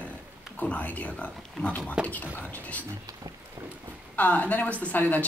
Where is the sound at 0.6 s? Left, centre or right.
Left.